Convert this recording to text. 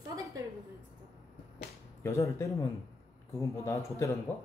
싸대기 때려보세요, 진짜. 여자를 때리면 그건 뭐 나 좆대라는 거야?